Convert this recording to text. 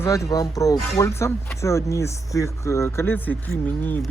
Сказати вам про кольца. Це одні з тих колець, які мені.